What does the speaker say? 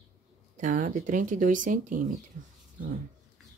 Tá? De 32 centímetros, ó.